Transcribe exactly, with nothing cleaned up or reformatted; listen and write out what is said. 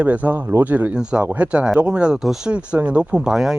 에서 로지를 인수하고 했잖아요. 조금이라도 더 수익성이 높은 방향.